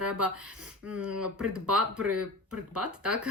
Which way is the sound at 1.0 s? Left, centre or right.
Right.